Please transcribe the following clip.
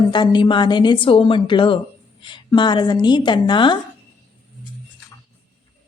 संतांनी मानेनेच हो म्हटलं. महाराजांनी त्यांना.